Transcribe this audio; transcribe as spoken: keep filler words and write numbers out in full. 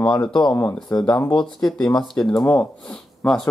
もあるとは思うんです。暖房つけていますけれども、まあ、